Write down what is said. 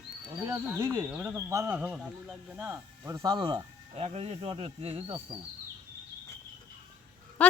ওটা তো ধীরে, ওটা তো পারে না সব। লাগবে না। ওটা চালু না, এক একটু অটো যেতে আসতো না।